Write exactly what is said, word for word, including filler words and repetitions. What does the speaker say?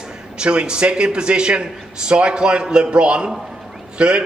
Two in second position, Cyclone LeBron. Third.